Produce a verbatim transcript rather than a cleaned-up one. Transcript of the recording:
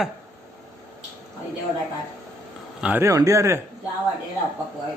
അതിന്റെ കൂടെ. ആരെയാ വണ്ടി? ആരെയാ? ആ വണ്ടിയുടെ ഒപ്പം പോയി.